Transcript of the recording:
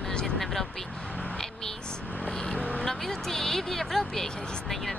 Για την Ευρώπη. Εμείς, νομίζω ότι η ίδια η Ευρώπη έχει αρχίσει να γίνεται.